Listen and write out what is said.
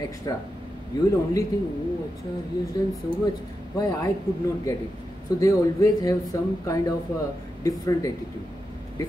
Extra. You will only think, oh, acha, he has done so much, why I could not get it? So they always have some kind of a different attitude.